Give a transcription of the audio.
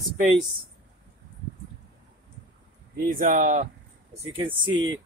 Space. These are, as you can see,